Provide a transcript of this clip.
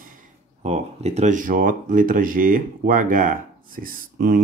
Ó, letra J, letra G, o H. Vocês não